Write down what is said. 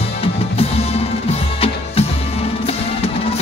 (no speech)